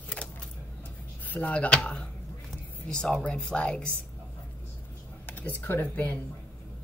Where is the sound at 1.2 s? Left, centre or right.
Left.